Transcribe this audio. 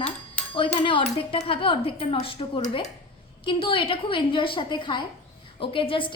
ওইখানে অর্ধেকটা খাবে, অর্ধেকটা নষ্ট করবে, কিন্তু ও এটা খুব এনজয়ের সাথে খায়। ওকে জাস্ট।